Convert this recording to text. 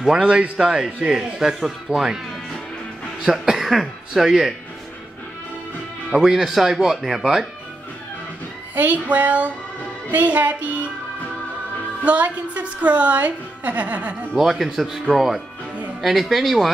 One of these days, yes, that's what's playing. So, so yeah. Are we going to say what now, babe? Eat well, be happy, like and subscribe. Like and subscribe. Yeah. And if anyone